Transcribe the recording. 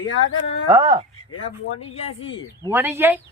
હા. એ મોની ગયા છી. મોની જાય.